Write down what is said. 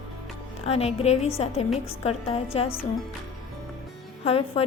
અને ગ્રેવી સાથે મિક્સ કરતા જાશું. હવે ફરી.